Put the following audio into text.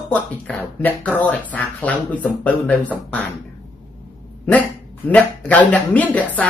ព័ទ្ធពីក្រៅអ្នកក្ររក្សាខ្លៅដូចសំពៅនៅសំប៉ានណាអ្នកគេអ្នកមានរក្សា។